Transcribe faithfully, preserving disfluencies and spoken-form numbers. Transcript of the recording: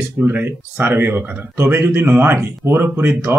School रे सर्वे अकदा। तबे जुदी नोवा गे पूरा पूरी।